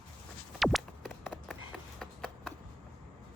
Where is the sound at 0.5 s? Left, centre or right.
Centre.